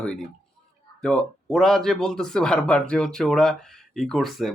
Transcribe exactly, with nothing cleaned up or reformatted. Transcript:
হইনি। তো ওরা যে বলতেছে বারবার যে হচ্ছে ওরা ই করছে।